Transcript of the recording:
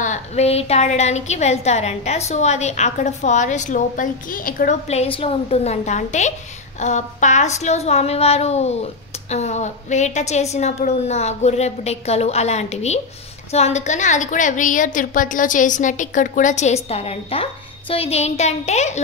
వేటాడడానికి వెళ్తారంట. So అది అక్కడ forest లోపలికి ఎక్కడో ప్లేస్లో ఉంటుందంట. అంటే పాస్ట్లో స్వామివారు వేట చేసినప్పుడు ఉన్న గుర్రెపు డెక్కలు అలాంటివి. సో అందుకని అది కూడా ఎవ్రీ ఇయర్ తిరుపతిలో చేసినట్టు ఇక్కడ కూడా చేస్తారంట. సో ఇదేంటంటే.